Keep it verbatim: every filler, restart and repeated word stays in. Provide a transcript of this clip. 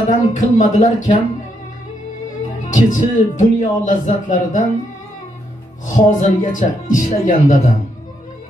Qilmadilar kam, kechib dunyo lazzatlaridan hozirgacha ishlagan dadam.